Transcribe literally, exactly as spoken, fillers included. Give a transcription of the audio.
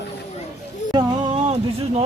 हाँ, this is not.